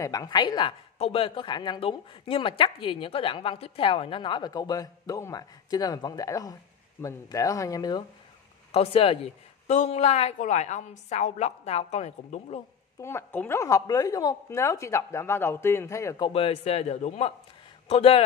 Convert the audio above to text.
Bạn thấy là câu B có khả năng đúng, nhưng mà chắc gì những cái đoạn văn tiếp theo này nó nói về câu B, đúng không ạ? Cho nên mình vẫn để đó thôi, mình để đó thôi nha mấy đứa. Câu C là gì? Tương lai của loài ong sau lockdown, câu này cũng đúng luôn, đúng không? Cũng rất hợp lý đúng không? Nếu chỉ đọc đoạn văn đầu tiên thấy là câu B, C đều đúng á. Câu D.